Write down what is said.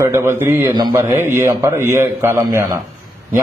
533 ये नंबर है, ये यहाँ पर ये कॉलम में आना।